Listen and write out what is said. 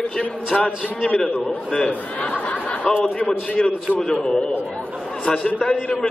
김자징님이라도. 네. 아, 어떻게 뭐 징이라도 쳐보죠 뭐. 사실 딸 이름을.